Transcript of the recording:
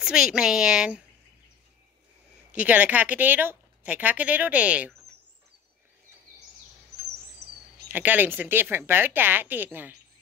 Sweet man. You got a cockadoodle? Say cockadoodle-doo. I got him some different bird diet, didn't I?